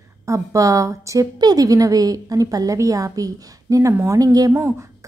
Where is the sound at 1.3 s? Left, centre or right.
Right.